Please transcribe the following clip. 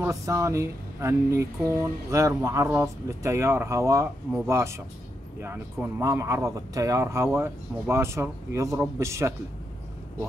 الثاني أن يكون غير معرض لتيار هواء مباشر، يعني يكون ما معرض التيار هواء مباشر يضرب بالشتلة.